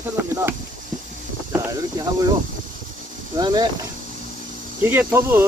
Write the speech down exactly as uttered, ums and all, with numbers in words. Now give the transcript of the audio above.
겁니다. 자, 이렇게 하고요. 그 다음에 기계톱은.